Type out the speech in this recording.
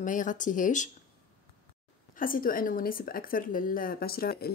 ما يغطيهاش. حسيته انه مناسب أكثر للبشره.